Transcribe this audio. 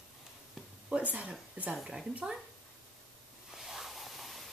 What is that? Is that a dragonfly?